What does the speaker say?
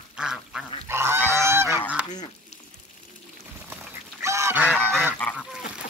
(no speech)